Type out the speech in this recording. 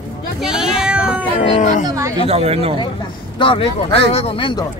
Está bueno. Está rico, lo recomiendo.